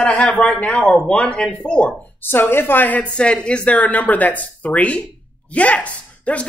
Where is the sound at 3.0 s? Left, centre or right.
Centre.